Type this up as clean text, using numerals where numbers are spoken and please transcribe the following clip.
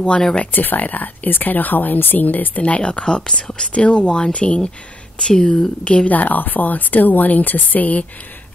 Want to rectify that is kind of how I'm seeing this. The Knight of Cups, still wanting to give that offer, still wanting to say,